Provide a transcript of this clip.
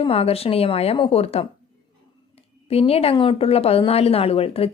ആകർഷണീയമായ മുഹൂർത്തം. പിന്നീടങ്ങോട്ടുള്ള 14 നാളുകൾ.